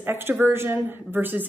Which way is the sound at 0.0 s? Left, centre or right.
Right.